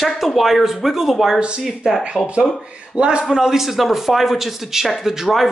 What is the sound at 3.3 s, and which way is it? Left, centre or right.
A man's voice, centre.